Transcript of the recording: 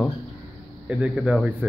এদেরকে দেওয়া হয়েছে।